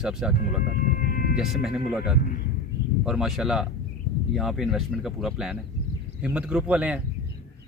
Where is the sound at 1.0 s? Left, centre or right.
Left.